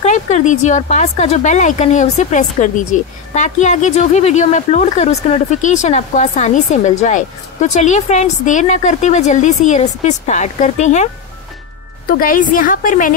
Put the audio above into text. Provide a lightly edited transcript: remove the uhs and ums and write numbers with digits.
Subscribe कर दीजिए और पास का जो बेल आइकन है उसे प्रेस कर दीजिए ताकि आगे जो भी वीडियो मैं अपलोड करूँ उसका नोटिफिकेशन आपको आसानी से मिल जाए। तो चलिए फ्रेंड्स, देर न करते हुए जल्दी से ये रेसिपी स्टार्ट करते हैं। तो गाइज, यहाँ पर मैंने